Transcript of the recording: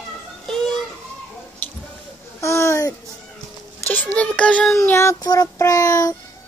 И честно да ви кажа, няма какво да правя.